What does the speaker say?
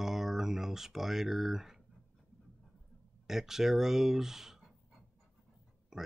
No spider. X arrows. Right.